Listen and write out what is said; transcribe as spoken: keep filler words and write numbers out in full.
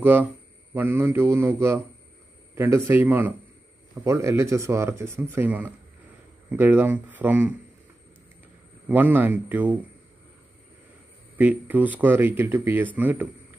നോക്കുക, വണ്ണും ടൂവും നോക്കുക, രണ്ട് സെയിം ആണ്. അപ്പോൾ എൽ എച്ച് എസും ആർ എച്ച് എസും സെയിം ആണ്. നമുക്ക് എഴുതാം, from one and two P Q square equal to P S എന്ന് കിട്ടും.